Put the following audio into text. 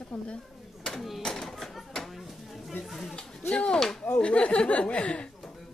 Sekundę. Nie, spokojnie. No! Oh, wait, no way.